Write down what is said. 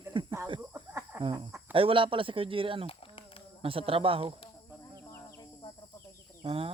Tago. Oo. Ay, wala pala si Kuya Jerry ano. Nasa trabaho. 24 pa 23. Ah.